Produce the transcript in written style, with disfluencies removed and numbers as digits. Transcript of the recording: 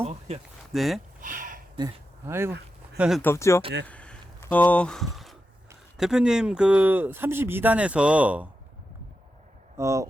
예. 네. 네. 아이고, 덥죠? 예. 대표님 그 32단에서